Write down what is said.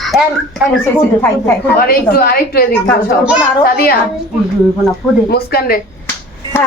আর একটু এদিক বসাও। সাদিয়া, মুস্কান রে। হ্যাঁ।